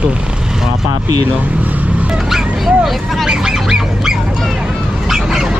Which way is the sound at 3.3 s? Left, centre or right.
Centre.